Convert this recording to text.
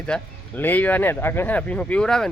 લઈ આવ્યા ને આગળ હે ને ભીહું પીવરાવે ને.